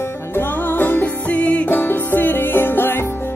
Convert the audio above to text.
I long to see the city life.